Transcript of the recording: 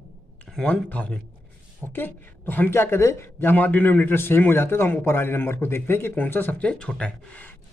1000। Okay, तो हम क्या करें, जब हमारा डिनोमिनेटर सेम हो जाते हैं तो हम ऊपर वाले नंबर को देखते हैं कि कौन सा सबसे छोटा है।